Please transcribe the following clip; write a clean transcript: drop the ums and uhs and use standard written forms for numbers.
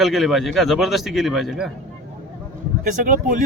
केली पाहिजे का? जबरदस्ती केली पाहिजे का? हे सगळं पोलीस.